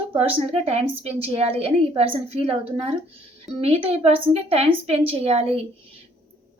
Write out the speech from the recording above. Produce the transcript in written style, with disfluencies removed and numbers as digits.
పర్సనల్గా time spend చేయాలి అని ఈ పర్సన్ ఫీల్ అవుతున్నారు. మీతో ఈ పర్సన్కి టైం స్పెండ్ చేయాలి.